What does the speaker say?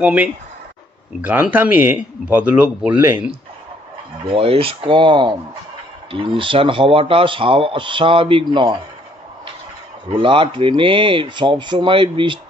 কমে। গান থামিয়ে ভদ্রলোক বললেন, বয়স কম, টেনশন হওয়াটা অস্বাভাবিক নয়। খোলা ট্রেনে সবসময় বৃষ্টি।